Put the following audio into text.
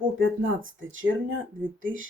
По 15 червня 2000.